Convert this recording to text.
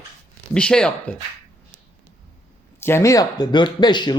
Bir şey yaptı. Gemi yaptı 4-5 yıl.